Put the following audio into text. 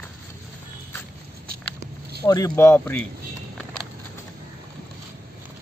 अरे बाप रे।